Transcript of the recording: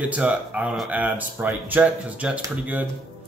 Get to, I don't know, add Spright Jet, because Jet's pretty good.